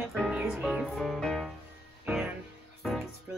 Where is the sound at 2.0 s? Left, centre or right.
Centre.